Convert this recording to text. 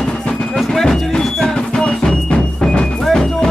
Just wait till he starts. Wait till.